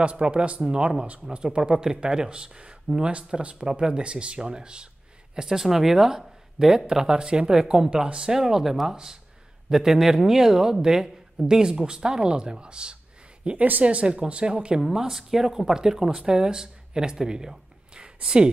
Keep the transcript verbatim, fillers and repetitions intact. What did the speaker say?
Propias normas, con nuestros propios criterios, nuestras propias decisiones. Esta es una vida de tratar siempre de complacer a los demás, de tener miedo de disgustar a los demás. Y ese es el consejo que más quiero compartir con ustedes en este video. Sí,